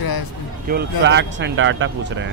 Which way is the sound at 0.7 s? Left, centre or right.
Right.